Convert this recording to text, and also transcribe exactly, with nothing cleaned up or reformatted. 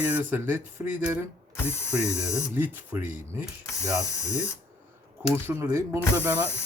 Gelirse lead free derim. Lead free derim. Lead free'miş. Lead free. Kurşunlu lehim. Bunu da ben.